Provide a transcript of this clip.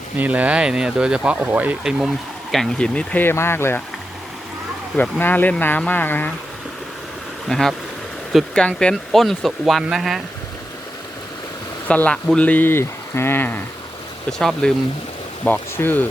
นี่เลยเนี่ยโดยเฉพาะโอ้โหไอ้มุมแก่งหินนี่เท่มากเลยอะ แบบน่าเล่นน้ำมากนะฮะ นะครับ จุดกลางเต็นท์อ้นสุวรรณนะฮะ สระบุรี จะชอบลืมบอกชื่อ